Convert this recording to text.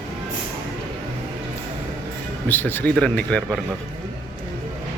Mister Sridharan நிற்கிறார் பாருங்க.